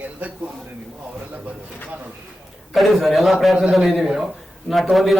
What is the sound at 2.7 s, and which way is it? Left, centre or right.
A man's voice, centre.